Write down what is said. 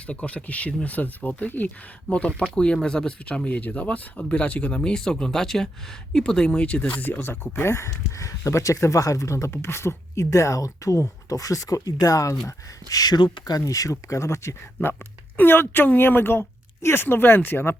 To koszt jakieś 700 zł i motor pakujemy, zabezpieczamy, jedzie do Was. Odbieracie go na miejscu, oglądacie i podejmujecie decyzję o zakupie. Zobaczcie, jak ten wahacz wygląda, po prostu ideał. Tu to wszystko idealne. Śrubka, nie śrubka. Zobaczcie, nie odciągniemy go. Jest nowencja.